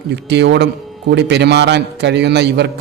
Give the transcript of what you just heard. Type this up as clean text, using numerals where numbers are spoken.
യുക്തിയോടും കൂടി പെരുമാറാൻ കഴിയുന്ന ഇവർക്ക്.